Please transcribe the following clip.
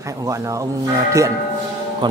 Hay gọi là ông Thiện. Còn.